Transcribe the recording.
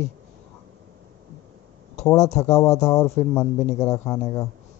थोड़ा थका हुआ था और फिर मन भी नहीं करा खाने का।